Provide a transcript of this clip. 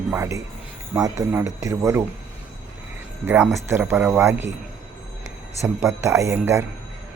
ಮಾಡಿ. ಮಾತನಾಡುತ್ತಿರುವವರು ಗ್ರಾಮಸ್ಥರ ಪರವಾಗಿ ಸಂಪತ್ತ ಅಯ್ಯಂಗಾರ್.